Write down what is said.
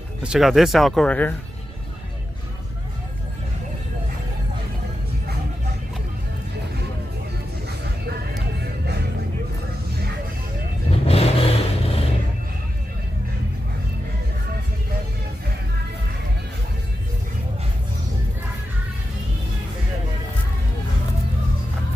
Let's check out this Alco right here.